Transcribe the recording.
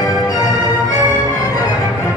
(no speech)